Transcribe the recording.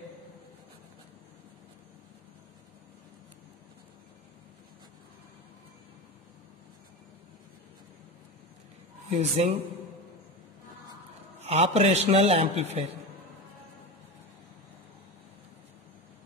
Using operational amplifier.